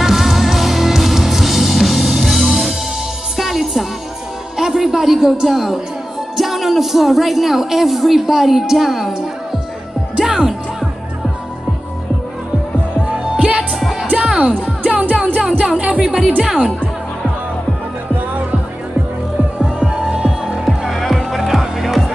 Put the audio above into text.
Skalica, everybody go down. Down on the floor right now. Everybody down. Down. Get down. Down, down, down, down. Everybody down.